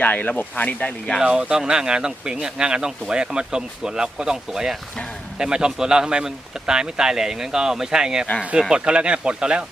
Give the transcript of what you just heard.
ญ่ระบบพาณิชย์ได้หรือยัง เราต้องหน้างานต้องปิ๊งอะหน้างานต้องสวยอะเขามาชมสวนเราก็ต้องสวยอะ แต่มาชมสวนเราทำไมมันจะตายไม่ตายแหละอย่างนั้นก็ไม่ใช่ไงคือปลดเขาแล้วไงปลดเขาแล้ว